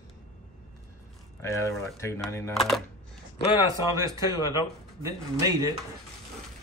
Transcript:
Yeah, they were like $2.99. But I saw this too. I didn't need it.